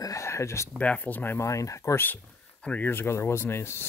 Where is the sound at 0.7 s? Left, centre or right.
Left.